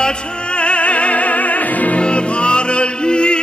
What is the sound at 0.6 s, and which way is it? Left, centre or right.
Opera, left.